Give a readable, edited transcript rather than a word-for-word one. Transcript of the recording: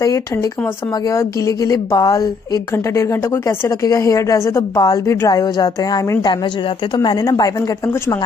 ये ठंडी का मौसम आ गया और गीले गीले बाल 1 घंटा 1.5 घंटा कोई कैसे रखेगा हेयर ड्राई से, तो बाल भी ड्राई हो जाते हैं, I mean damage हो जाते हैं। तो मैंने ना by one get one कुछ मंगाया।